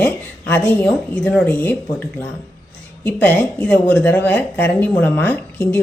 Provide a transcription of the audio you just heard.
அதையும் இதனுடையே போட்டுக்கலாம். இப்போ இதை ஒரு தடவை கரண்டி மூலமாக கிண்டி.